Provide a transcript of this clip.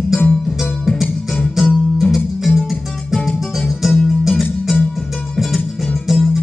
(no speech)